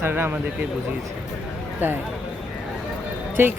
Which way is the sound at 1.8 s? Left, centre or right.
Right.